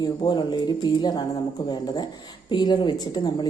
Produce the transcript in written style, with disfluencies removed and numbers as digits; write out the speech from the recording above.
ഇതുപോലുള്ള ഒരു പീലറാണ് നമുക്ക് വേണ്ടത്. പീലർ വെച്ചിട്ട് നമ്മൾ